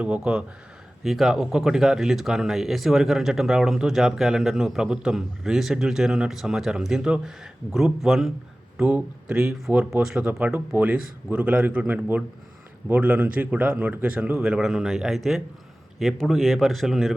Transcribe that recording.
ఇక ఒక్కొక్కటిగా రిలీజ్ కానున్నాయి. ఎస్సీ వర్గీకరణ చట్టం రావడంతో జాబ్ క్యాలెండర్ను ప్రభుత్వం రీషెడ్యూల్ చేయనున్నట్లు సమాచారం. దీంతో గ్రూప్ 1, 2, 3, 4 పోస్టులతో పాటు పోలీస్, గురుకుల రిక్రూట్మెంట్ బోర్డుల నుంచి కూడా నోటిఫికేషన్లు వెలువడనున్నాయి. అయితే ఎప్పుడు ఏ పరీక్షలు